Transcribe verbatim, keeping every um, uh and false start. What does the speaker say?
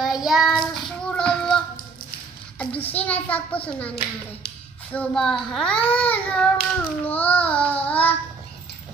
या रसूल अल्लाह। अब दूसरी नात आपको सुनाने आ रहे हैं। सुबहान अल्लाह।